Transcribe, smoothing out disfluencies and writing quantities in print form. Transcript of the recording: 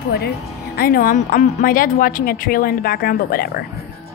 Potter. I know, my dad's watching a trailer in the background, but whatever.